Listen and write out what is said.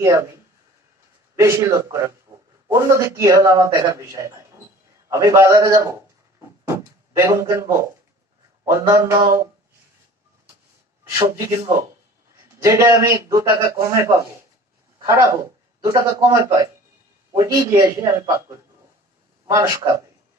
আমি বেশি লক্ষ্য রাখবো, অন্যদিকে কি হলো আমার দেখার বিষয় নাই। আমি বাজারে যাব, বেগুন কিনবো, অন্যান্য সবজি কিনবো, যেটা আমি 2 টাকা কমে পাবো, খারাপ হোক 2 টাকা কমে পাই, ওইটি দিয়ে এসে আমি পাক করে দেবো, মানুষ খাবে।